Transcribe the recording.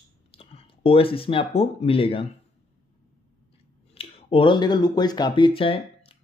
OS इसमें आपको मिलेगा। ओवरऑल देखो लुक वाइज काफ़ी अच्छा है।